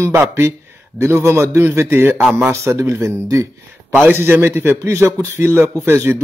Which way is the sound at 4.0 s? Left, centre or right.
Right.